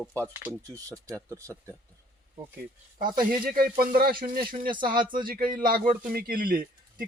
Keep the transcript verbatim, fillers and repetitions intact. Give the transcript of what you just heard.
पाच पंचवीस सत्याहत्तर सत्याहत्तर. ओके, तर आता हे जे काही पंधरा शून्य शून्य सहाचं जी काही लागवड तुम्ही केलेली आहे ती.